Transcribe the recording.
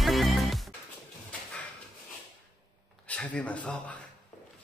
It's heavier than I thought.